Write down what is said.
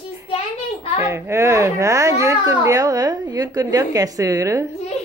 She's standing up. Hả,ยืนคนเดียว ยืนคนเดียวแกะสือหรือ